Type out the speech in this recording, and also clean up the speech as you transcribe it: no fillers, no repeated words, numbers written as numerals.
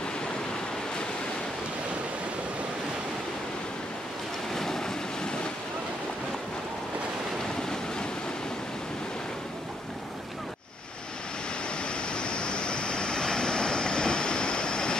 (no speech)